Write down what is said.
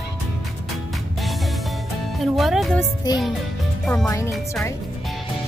And what are those things for mining, right?